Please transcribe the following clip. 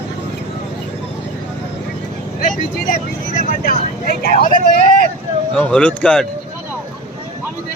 এবং হলুদ কার্ড।